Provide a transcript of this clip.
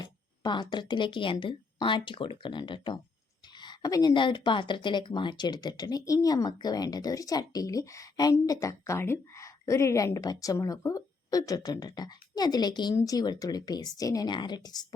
പാത്രത്തിലേക്ക് ഞാനത് മാറ്റി കൊടുക്കുന്നുണ്ട് കേട്ടോ. അപ്പം ഞാൻ എന്താ ഒരു പാത്രത്തിലേക്ക് മാറ്റിയെടുത്തിട്ടുണ്ട്. ഇനി നമുക്ക് വേണ്ടത് ഒരു ചട്ടിയിൽ 2 തക്കാളിയും ഒരു 2 പച്ചമുളകും ഇട്ടിട്ടുണ്ട് കേട്ടോ. ഇനി അതിലേക്ക് ഇഞ്ചി വെളുത്തുള്ളി പേസ്റ്റ് ഞാൻ 1/2 ടീസ്പൂൺ.